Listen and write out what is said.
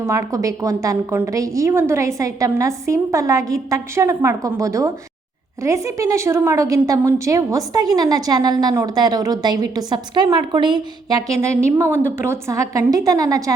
ಮಾಡ್ಕೋಬೇಕು ಅಂತ ಅಂದ್ಕೊಂಡ್ರೆ ಈ ಒಂದು ರೈಸ್ ಐಟಮ್ನ ಸಿಂಪಲ್ಲಾಗಿ ತಕ್ಷಣಕ್ಕೆ ಮಾಡ್ಕೊಬೋದು. ರೆಸಿಪಿನ ಶುರು ಮಾಡೋಕ್ಕಿಂತ ಮುಂಚೆ ಹೊಸದಾಗಿ ನನ್ನ ಚಾನಲ್ನ ನೋಡ್ತಾ ಇರೋರು ದಯವಿಟ್ಟು ಸಬ್ಸ್ಕ್ರೈಬ್ ಮಾಡ್ಕೊಳ್ಳಿ. ಯಾಕೆಂದರೆ ನಿಮ್ಮ ಒಂದು ಪ್ರೋತ್ಸಾಹ ಖಂಡಿತ ನನ್ನ.